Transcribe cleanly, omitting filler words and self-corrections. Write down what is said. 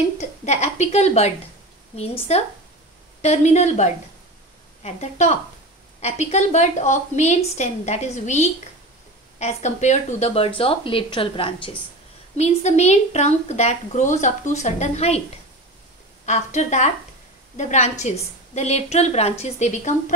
The apical bud means the terminal bud at the top. Apical bud of main stem, that is weak as compared to the buds of lateral branches, means the main trunk that grows up to certain height. After that, the branches, the lateral branches, they become